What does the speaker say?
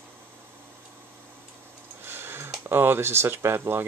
Oh, this is such bad vlogging.